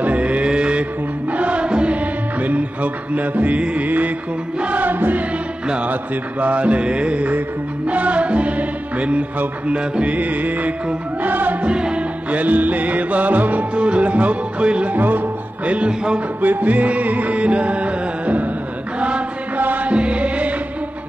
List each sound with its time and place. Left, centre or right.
0.0 s mantra: right
1.3 s music: right
2.0 s music: right
6.4 s music: right
10.1 s music: right
11.6 s music: right
12.3 s music: right
13.7 s music: right
14.9 s speech: right
16.3 s music: right
18.9 s chant: right
19.5 s music: right
19.9 s music: right